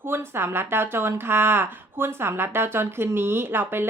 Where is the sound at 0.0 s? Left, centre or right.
Right.